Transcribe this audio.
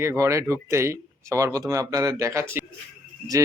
ঘরে ঢুকতেই সবার প্রথমে আপনাদের দেখাচ্ছি যে।